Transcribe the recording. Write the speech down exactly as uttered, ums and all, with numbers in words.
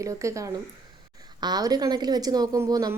ഒക്കെ കാണും. ആ ഒരു കണക്കിൽ വെച്ച് നോക്കുമ്പോൾ.